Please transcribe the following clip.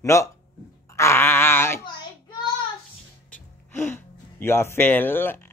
No. Ah. Oh my gosh. You are fail.